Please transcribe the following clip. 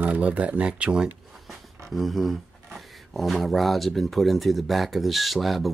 I love that neck joint. All my rods have been put in through the back of this slab of